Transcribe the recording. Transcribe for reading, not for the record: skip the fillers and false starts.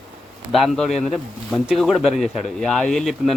దాంతో ఏంటంటే మంచిగా కూడా బేరం చేశాడు. 50,000 చెప్పింది.